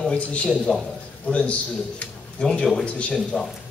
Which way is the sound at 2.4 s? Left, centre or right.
Centre.